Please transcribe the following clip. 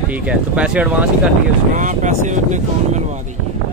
ठीक है, तो पैसे एडवांस ही कर दिए उसने? हाँ, पैसे उसने अकाउंट में लवा दिए।